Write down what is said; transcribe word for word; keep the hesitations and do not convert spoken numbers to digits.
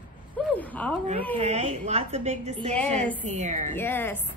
Whew, all right. Okay, lots of big decisions Yes. here. Yes.